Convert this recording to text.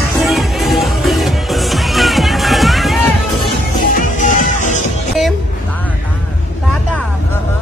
Tata.